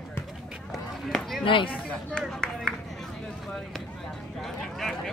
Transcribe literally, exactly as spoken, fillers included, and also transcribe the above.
Nice.